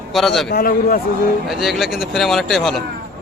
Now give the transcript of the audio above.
করা যাবে। ভালো গরু আছে যে। এই যে এগুলা কিন্তু ফ্রেম অনেকটাই ভালো।